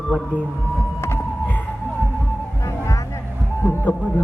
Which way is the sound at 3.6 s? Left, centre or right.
Left.